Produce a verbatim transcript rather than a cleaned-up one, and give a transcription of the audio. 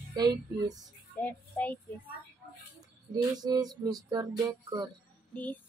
Their face. Their faces. This is Mister Decker. This.